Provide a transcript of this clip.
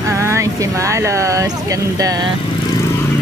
Ay, si Malos. Ganda.